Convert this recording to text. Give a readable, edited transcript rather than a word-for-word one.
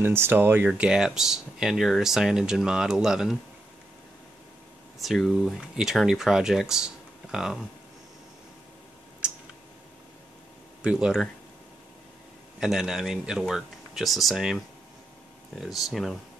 Install your GApps and your CyanogenMod 11 through Eternity Project's bootloader, and then, I mean, it'll work just the same as, you know.